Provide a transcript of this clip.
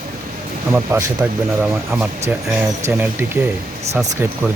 আমার পাশে থাকবেন আর আমার চ্যানেলটিকে সাবস্ক্রাইব করে।